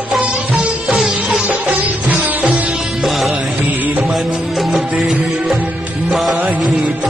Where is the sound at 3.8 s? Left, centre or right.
Right.